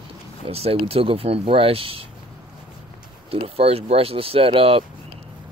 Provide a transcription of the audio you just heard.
Let's say we took it from brush through the first brushless setup.